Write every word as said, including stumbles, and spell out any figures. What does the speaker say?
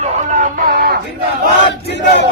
উলামা। জিন্দাবাদ, জিন্দাবাদ।